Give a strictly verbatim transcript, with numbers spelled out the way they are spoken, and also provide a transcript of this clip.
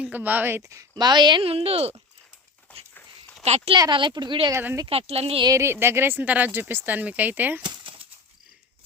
ఇంకా బావ అయితే బావ ఏం ఉండు కట్టలేరు అలా ఇప్పుడు వీడియో కదండి. కట్టలన్నీ ఏరి దగ్గరేసిన తర్వాత చూపిస్తాను మీకైతే.